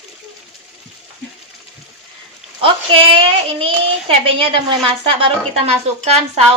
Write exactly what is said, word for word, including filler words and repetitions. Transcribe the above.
Oke, ini cabenya udah mulai masak, baru kita masukkan saus.